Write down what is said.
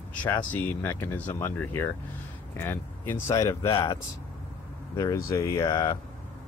Chassis mechanism under here, and inside of that there is a